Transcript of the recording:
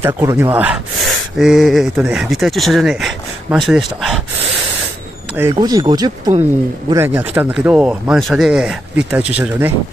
た頃には、立体駐車場ね、満車でした。5時50分ぐらいには来たんだけど、満車で立体駐車場ね。